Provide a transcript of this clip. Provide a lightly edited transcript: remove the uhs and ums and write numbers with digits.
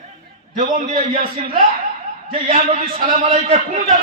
দেওবন্দিয়া ইয়াসিনরা যে ইয়া নবী সালাম আলাইকা কোন জায়গায়।